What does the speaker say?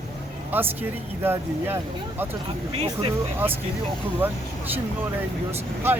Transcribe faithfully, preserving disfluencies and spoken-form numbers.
Askeri İdadi, yani Atatürk'ün okuduğu askeri okul var. Şimdi oraya gidiyoruz. Haydi.